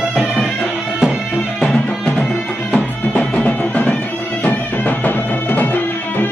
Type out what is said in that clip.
(no speech)